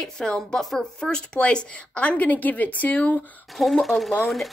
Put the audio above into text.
Film, but for first place, I'm gonna give it to Home Alone.